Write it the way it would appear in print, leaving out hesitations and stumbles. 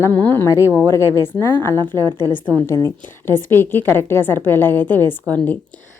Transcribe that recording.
అల్లము మరీ ఓవర్గా వేసినా అల్లం ఫ్లేవర్ తెలుస్తూ ఉంటుంది. రెసిపీకి కరెక్ట్గా సరిపోయేలాగైతే వేసుకోండి.